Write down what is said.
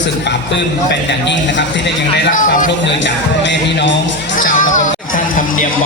สึกปลาบปลื้มเป็นอย่างยิ่งนะครับ ที่ได้ยังได้รับความร่วมมือจากพ่อแม่พี่น้องชาวตำบลท่านธรรมเนียม.